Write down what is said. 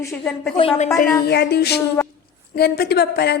गणपती होय मंडळी, या दिवशी गणपती बाप्पाला.